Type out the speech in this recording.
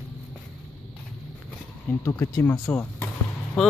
Pintu kecil masuk.